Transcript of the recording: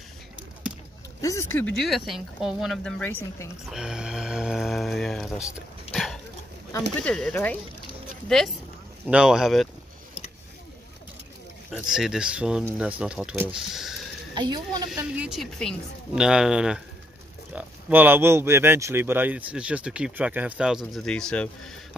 This is Scooby-Doo, I think, or one of them racing things. Yeah, that's the... I'm good at it, right? This? No, I have it. Let's see this one. That's not Hot Wheels. Are you one of them YouTube things? No, no, no. Well, I will be eventually, but it's just to keep track. I have thousands of these, so.